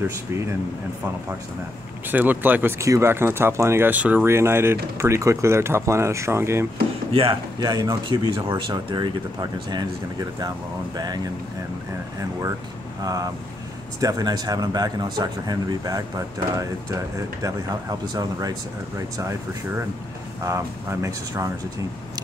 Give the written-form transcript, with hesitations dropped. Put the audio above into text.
Their speed and funnel pucks to the net. So it looked like with Q back on the top line, you guys sort of reunited pretty quickly there. Top line had a strong game. Yeah, you know, QB's a horse out there. You get the puck in his hands, he's going to get it down low and bang and work. It's definitely nice having him back. I know it sucks for him to be back, but it definitely helps us out on the right side for sure, and it makes us stronger as a team.